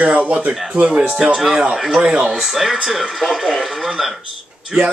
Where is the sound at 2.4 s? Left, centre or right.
Centre.